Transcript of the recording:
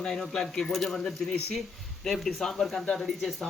9 o'clockకి భోజనం అందరు తినేసి రేపటికి సాంబార్కి అంతా రెడీ చేస్తాం.